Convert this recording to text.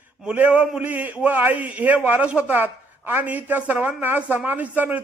मुले व मुली व आई हे वारस होतात आणि त्या सर्वांना समान हिस्सा मिळतो.